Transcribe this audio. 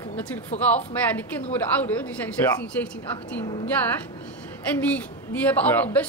Natuurlijk vooraf. Maar ja, die kinderen worden ouder. Die zijn 16, 17, 18 jaar. En die hebben allemaal best